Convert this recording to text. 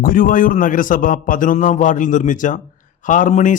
ഗുരുവായൂർ നഗരസഭ 11-ാം വാർഡിൽ നിർമ്മിച്ച ഹാർമണി.